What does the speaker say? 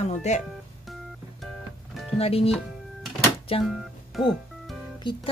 ので、隣にじゃん、お、ぴった。